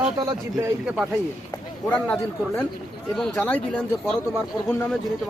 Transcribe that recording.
আল্লাহ তাআলা জিবরাইলকে পাঠাইয়ে কোরআন নাজিল করলেন এবং জানাই দিলেন যে পর তোমার প্রভুর নামে যিনি তোমার।